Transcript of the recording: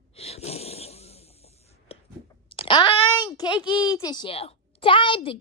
I'm Cakey Tissue. Time to